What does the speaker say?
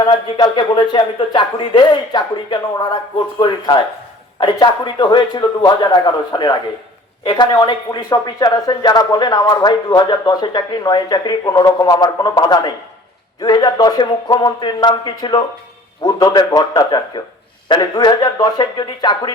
ব্যানার্জি কালকে বলেছে আমি তো চাকরি দেই, চাকরি কেন ওনারা কোর্ট করে খায়? আরে চাকরি তো হয়েছিল 2011 সালের আগে। এখানে অনেক পুলিশ অফিসার আছেন যারা বলেন আমার ভাই 2010-এ চাকরি, 9-এ চাকরি, কোনো রকম আমার কোনো বাধা নেই। 2010-এ মুখ্যমন্ত্রীর নাম কি ছিল? বুদ্ধদেব ভট্টাচার্য। তাহলে 2010-এর যদি চাকরি